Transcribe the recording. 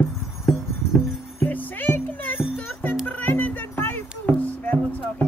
Gesegnet durch den brennenden Beifuß, wer uns auch